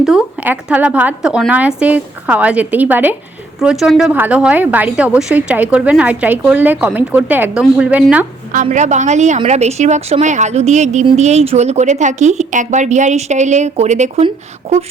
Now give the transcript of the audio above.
কিন্তু এক থালা ভাত অনায়াসে খাওয়া যেতেই পারে। প্রচণ্ড ভালো হয়। বাড়িতে অবশ্যই ট্রাই করবেন, আর ট্রাই করলে কমেন্ট করতে একদম ভুলবেন না। আমরা বাঙালি, আমরা বেশিরভাগ সময় আলু দিয়ে ডিম দিয়েই ঝোল করে থাকি। একবার বিহারি স্টাইলে করে দেখুন, খুব।